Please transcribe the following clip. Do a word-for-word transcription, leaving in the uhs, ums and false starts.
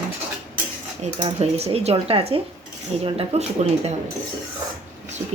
এই তো আর হয়ে গেছে। এই জলটা আছে, এই জলটাকেও শুকো নিতে হবে। শুকিয়ে।